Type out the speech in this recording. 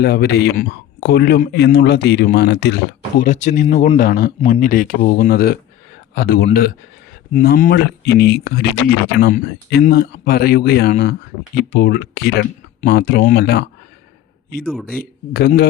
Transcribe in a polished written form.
എല്ലാവരെയും കൊല്ലും എന്നുള്ള തീരുമാനത്തിൽ ഉറച്ചു നിന്നുകൊണ്ടാണ് മുന്നിലേക്ക് പോകുന്നത്. അതുകൊണ്ട് നമ്മൾ ഇനി കരുതിയിരിക്കണം എന്ന് പറയുകയാണ് ഇപ്പോൾ കിരൺ. മാത്രവുമല്ല, ഇതോടെ ഗംഗ.